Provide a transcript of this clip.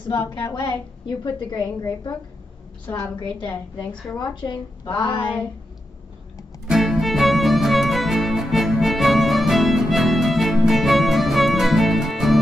The Bobcat Way. You put the great in Great Brook. So have a great day. Thanks for watching. Bye.